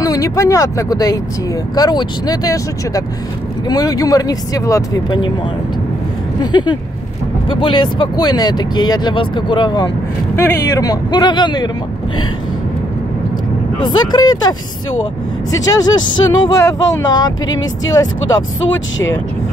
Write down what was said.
Ну, непонятно, куда идти. Короче, ну это я шучу так. Мой юмор не все в Латвии понимают. Вы более спокойные такие, я для вас как ураган. Ирма, ураган Ирма. Закрыто все. Сейчас же новая волна переместилась куда? В Сочи.